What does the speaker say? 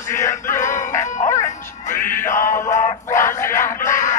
And blue and orange. We all are Frosty and blue.